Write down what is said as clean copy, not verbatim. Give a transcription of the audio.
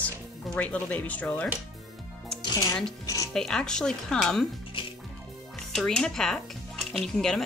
Great little baby stroller. And they actually come 3 in a pack, and you can get them at